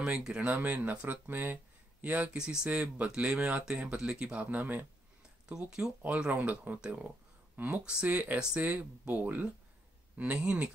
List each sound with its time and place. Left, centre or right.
0.0 s speech: centre
0.4 s speech: right
2.3 s speech: centre
6.0 s speech: centre